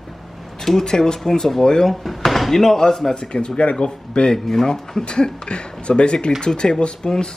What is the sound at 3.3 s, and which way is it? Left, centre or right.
Speech, left.